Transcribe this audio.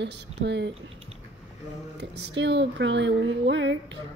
But that still probably won't work.